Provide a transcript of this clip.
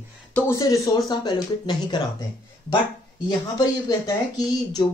तो उसे रिसोर्स आप एलोकेट नहीं कराते हैं। बट यहां पर ये कहता है कि जो